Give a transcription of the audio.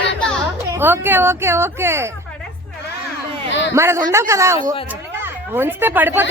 Okay okay okay. మరి అది ఉండవు కదా, ఉంచితే పడిపోతుంది.